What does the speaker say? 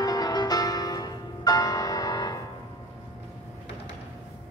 (no speech)